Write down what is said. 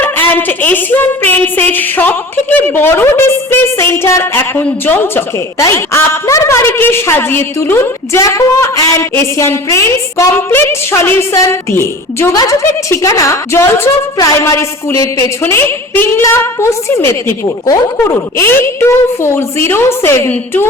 And Asian Paints এর সব থেকে বড় ডিসপ্লে সেন্টার এখন জলচকে। তাই আপনার বাড়িকে সাজিয়ে তুলুন Jaquar and Asian Paints complete solution দিয়ে। যোগাযোগের ঠিকানা জলচক প্রাইমারি স্কুলের পেছনে, পিংলা, পশ্চিম মেদিনীপুর। কল করুন 824072।